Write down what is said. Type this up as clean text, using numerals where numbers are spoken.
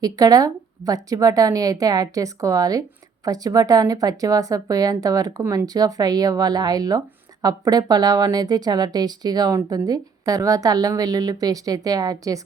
ఇక్కడ పచ్చి బఠానీ అయితే యాడ్ చేసుకోవాలి. పచ్చి బఠానీ పచ్చివాసన పోయేంత వరకు మంచిగా ఫ్రై అవ్వాలి ఆయిల్లో. అప్పుడే పలావ్ అనేది చాలా టేస్టీగా ఉంటుంది. తర్వాత అల్లం వెల్లుల్లి పేస్ట్ అయితే యాడ్ చేసుకోవాలి.